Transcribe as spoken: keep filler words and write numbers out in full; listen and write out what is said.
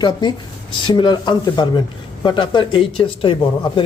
আপনি সিমিলার আনতে পারবেন, বাট আপনার এইচএসটাই বড় আপনার।